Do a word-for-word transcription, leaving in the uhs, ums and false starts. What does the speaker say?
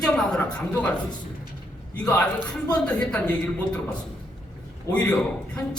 수정하거나 감독할 수 있습니다. 이거 아직 한 번도 했다는 얘기를 못 들어봤습니다. 오히려 편.